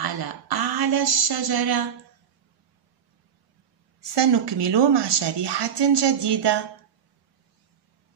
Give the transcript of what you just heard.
على أعلى الشجرة. سنكمل مع شريحة جديدة.